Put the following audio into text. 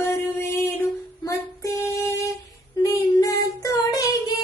ಬರುವೇನು ಮತ್ತೆ ನಿನ್ನ ತೊಡೆಗೆ.